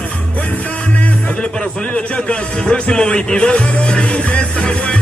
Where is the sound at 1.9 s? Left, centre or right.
Centre.